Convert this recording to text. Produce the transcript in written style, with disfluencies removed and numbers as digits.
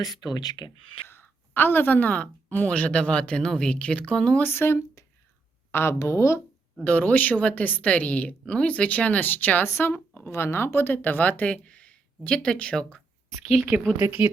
Листочки. Але вона може давати нові квітконоси або дорощувати старі. Ну і, звичайно, з часом вона буде давати діточок. Скільки буде квіток?